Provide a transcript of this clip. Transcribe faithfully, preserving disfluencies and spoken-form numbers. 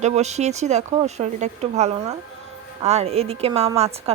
বসিয়েছি, দেখো ওর শরীরটা একটু ভালো না। আর এদিকে মা মাছ।